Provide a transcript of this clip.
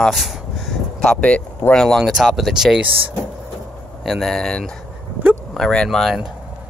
Off, pop it, run along the top of the chase, and then bloop, I ran mine.